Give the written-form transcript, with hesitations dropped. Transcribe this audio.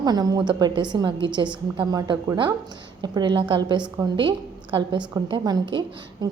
మనం మూత పెట్టేసి మగ్గిచ్చేసాం టమాటా కూడా. ఇప్పుడు ఇలా కలిపేసుకోండి. కలిపేసుకుంటే మనకి.